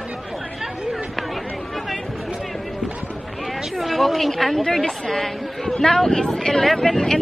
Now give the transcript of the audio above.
Walking under the sun. Now it's 11.